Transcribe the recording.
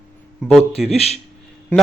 32।